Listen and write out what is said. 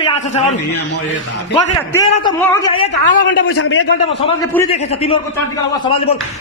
आएको छ अरू। कति तेरो त म अघि एक आधा घन्टा भइसक्यो, एक घन्टामा समाजले पुरै देखेछ तिमीहरूको चर्चिका समाजले बोल।